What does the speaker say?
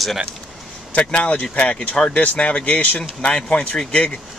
In it. Technology package, hard disk navigation, 9.3 gig.